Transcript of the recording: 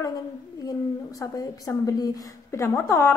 Kalau ingin sampai bisa membeli sepeda motor.